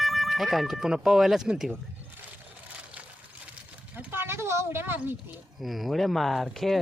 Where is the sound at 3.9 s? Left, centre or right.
Right.